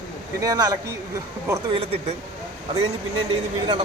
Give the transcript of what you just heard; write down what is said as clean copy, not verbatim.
പിന്നെ ഞാൻ അലക്കി പുറത്ത് വെയിലത്തിട്ട് അത് കഴിഞ്ഞ് പിന്നെ എന്റെ കയ്യിൽ നിന്ന് വീണ്ടും.